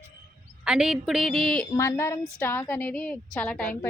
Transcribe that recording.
అంటే ఇప్పుడు ఇది మందారం స్టాక్ అనేది చాలా టైం.